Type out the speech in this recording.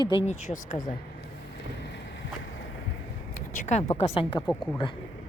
Їде, нічого сказати. Чекаємо, поки Санька покуре.